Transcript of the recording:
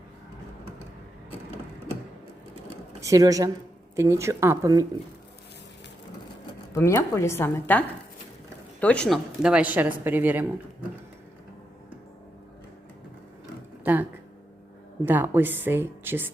Сережа, ти нічого. А, поміняв полюсами, так? Точно? Давай ще раз перевіримо. Так. Да, ось цей чистий.